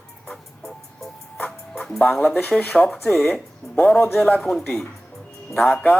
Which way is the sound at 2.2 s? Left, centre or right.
Left.